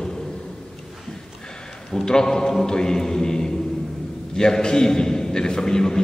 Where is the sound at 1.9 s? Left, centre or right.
Centre.